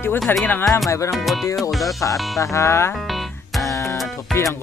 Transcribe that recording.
Video tarigen anga, maibarangkode order ka·ataha, topirangko.